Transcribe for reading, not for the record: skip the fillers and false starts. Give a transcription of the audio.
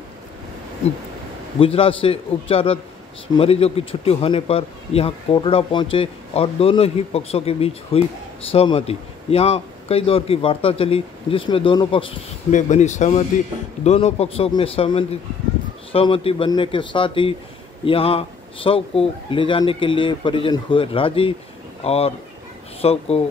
गुजरात से उपचाररत मरीजों की छुट्टी होने पर यहां कोटड़ा पहुंचे और दोनों ही पक्षों के बीच हुई सहमति। यहां कई दौर की वार्ता चली, जिसमें दोनों पक्ष में बनी सहमति। दोनों पक्षों में सहमति बनने के साथ ही यहां शव को ले जाने के लिए परिजन हुए राजी और शव को।